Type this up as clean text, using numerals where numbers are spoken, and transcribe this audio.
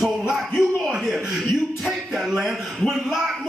Told Lot, you go ahead, you take that land. When Lot